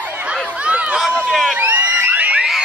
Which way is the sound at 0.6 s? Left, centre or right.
Centre.